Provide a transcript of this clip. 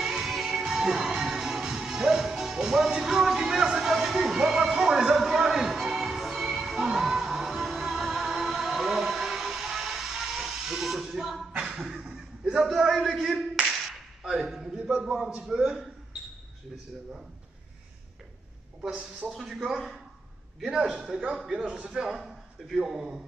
On boit un petit peu, on récupère, c'est pas fini. Bois pas trop, les abdos arrivent. Alors, je continue. Les abdos arrivent, l'équipe. Allez, n'oubliez pas de boire un petit peu. Je vais laisser là-bas. On passe centre du corps. Gainage, d'accord? Gainage, on sait faire, hein. Et puis on.